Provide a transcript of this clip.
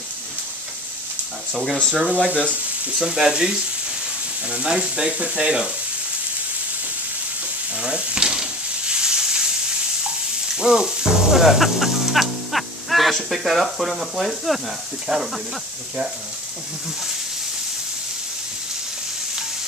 All right, so we're going to serve it like this with some veggies and a nice baked potato. All right. Whoa! Look at that. You think I should pick that up, put it on the plate? No. The cat will get it. The cat? No.